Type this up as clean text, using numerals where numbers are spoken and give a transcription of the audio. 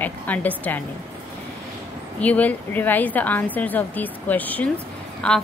Understanding. You will revise the answers of these questions.